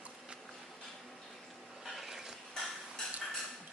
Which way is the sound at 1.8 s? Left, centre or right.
Centre.